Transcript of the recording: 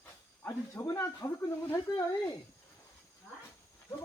아니 저번에 한 5건 정도 살 거야.